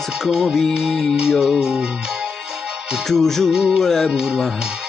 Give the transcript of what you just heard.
Ce qu'on vit, oh, toujours la boudoir.